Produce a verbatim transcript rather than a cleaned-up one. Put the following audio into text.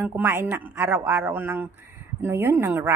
Kumain ng araw-araw ng ano yun, ng